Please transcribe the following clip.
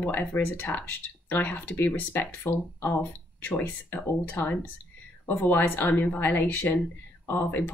Whatever is attached. I have to be respectful of choice at all times. Otherwise, I'm in violation of